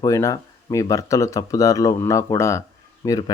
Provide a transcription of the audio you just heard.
పోయినా, మీ భర్తలు తప్పుదారిలో ఉన్నా కూడా మీరు.